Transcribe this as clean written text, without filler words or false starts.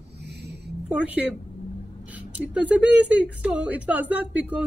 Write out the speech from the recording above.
For him. It was amazing. So it was not because